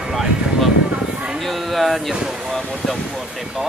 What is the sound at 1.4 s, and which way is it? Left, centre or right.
Speech, centre.